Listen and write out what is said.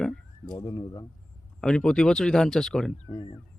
বদন ওরাং। আপনি প্রতি বছরই ধান চাষ করেন? হুম।